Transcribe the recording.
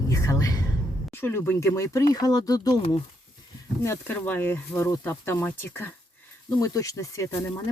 Їхали. Що, любоньки мої, приїхала додому. Не відкриває ворота автоматика. Думаю, точно світа нема.